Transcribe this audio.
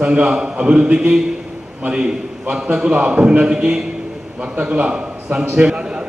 సంఘ అభివృద్ధికి, మరి వర్తకుల అభ్యున్నతికి, వర్తకుల సంక్షేమ.